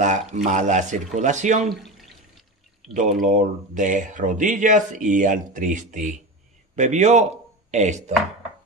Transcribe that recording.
La mala circulación, dolor de rodillas y artritis. Bebió esto.